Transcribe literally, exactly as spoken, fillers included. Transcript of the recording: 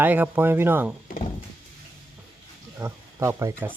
ครับพ่อแม่พี่น้อง เอาต่อไปก็